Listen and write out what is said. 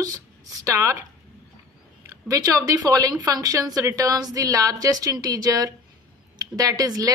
Star. Which of the following functions returns the largest integer that is less